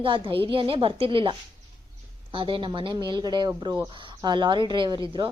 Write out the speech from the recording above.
ಆ ಧೈರ್ಯನೇ ಬರ್ತಿರ್ಲಿಲ್ಲ. ಆದರೆ ನಮ್ಮ ಮನೆ ಮೇಲ್ಗಡೆ ಒಬ್ಬರು ಲಾರಿ ಡ್ರೈವರ್ ಇದ್ದರು.